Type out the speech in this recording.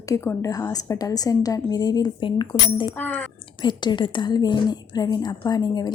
கொண்டு ஹாஸ்பிடல் சென்றான். விரைவில் பெண் குழந்தை பெற்றெடுத்தாள் வேணி. பிரவீன், அப்பா நீங்க.